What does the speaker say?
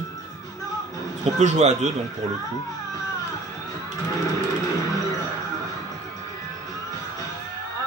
Parce qu'on peut jouer à deux, donc pour le coup.